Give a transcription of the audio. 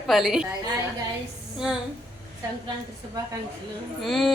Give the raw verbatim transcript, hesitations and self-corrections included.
చెప్పాలి. Hi guys, Sankranti శుభాకాంక్షలు.